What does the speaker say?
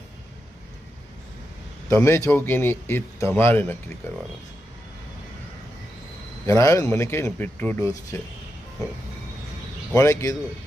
તમે છો કે નહીં એ તમારે નક્કી કરવાનું છે. ઘણા આવે ને મને કહે ને પેટ્રોડોઝ છે. કોણે કીધું?